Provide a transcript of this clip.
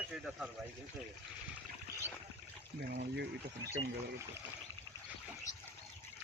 সেটা স্যার ভাই কিন্তু। দেন আমার ইয়ে হইতেছে না, কেমন ব্যবহার করতেছে।